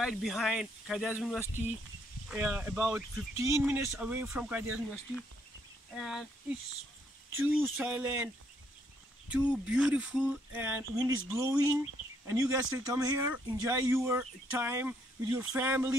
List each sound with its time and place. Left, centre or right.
0.0 s speech: centre
5.9 s speech: centre
7.3 s speech: centre
9.3 s speech: centre